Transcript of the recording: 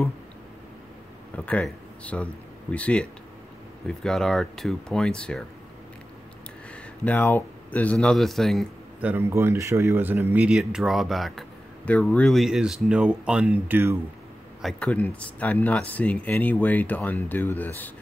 Okay, so we see it. We've got our 2 points here. Now, there's another thing that I'm going to show you as an immediate drawback. There really is no undo. I'm not seeing any way to undo this.